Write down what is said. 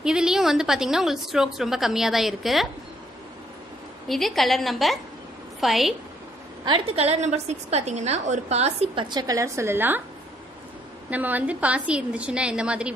இதுலேயும் வந்து பார்த்தீங்கன்னா உங்களுக்கு ஸ்ட்ரோக்ஸ் ரொம்ப கம்மியாக தான் இருக்குது. இது கலர் நம்பர் 5. அடுத்து கலர் நம்பர் 6 பார்த்தீங்கன்னா ஒரு பாசி பச்சை கலர் சொல்லலாம். நம்ம வந்து பாசி இருந்துச்சுன்னா எந்த மாதிரி